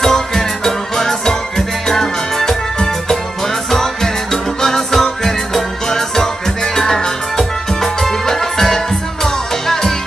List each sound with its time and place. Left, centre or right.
0.0 s music: centre
3.7 s music: centre